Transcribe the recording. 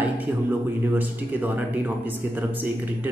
आई थी हम लोग को यूनिवर्सिटी के द्वारा, डीन ऑफिस की तरफ से एक रिटर्न।